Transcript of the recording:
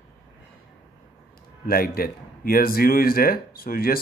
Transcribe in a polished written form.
Like that. Here 0 is there, so you just